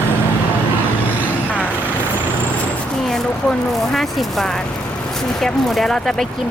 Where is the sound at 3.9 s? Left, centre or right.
Centre.